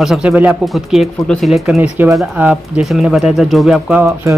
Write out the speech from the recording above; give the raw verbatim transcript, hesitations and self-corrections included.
और सबसे पहले आपको खुद की एक फ़ोटो सिलेक्ट करनी है। इसके बाद आप जैसे मैंने बताया था जो भी आपका।